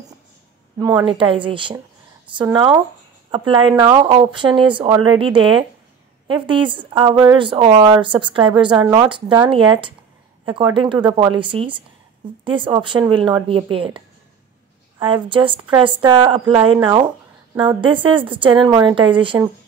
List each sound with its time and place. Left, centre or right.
0.7 s speech: centre